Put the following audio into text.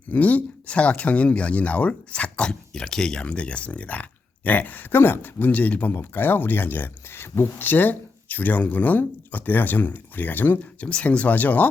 사각형인 면이 나올 사건 이렇게 얘기하면 되겠습니다. 예, 그러면 문제 1번 볼까요? 우리가 이제 목재 주령구는 어때요? 좀 우리가 좀 생소하죠?